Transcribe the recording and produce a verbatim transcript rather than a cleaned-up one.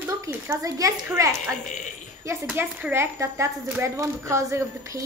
Lucky, because I guessed correct. I, yes, I guessed correct that that is the red one because of the P.